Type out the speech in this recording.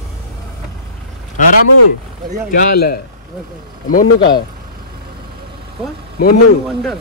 हाँ रामू, क्या हाल है? मोनू का है? मोनू। अंदर।